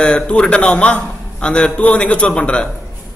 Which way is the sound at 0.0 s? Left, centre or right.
Centre.